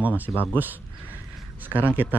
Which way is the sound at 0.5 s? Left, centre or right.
Right.